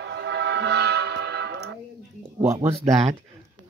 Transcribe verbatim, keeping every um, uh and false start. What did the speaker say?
What was that?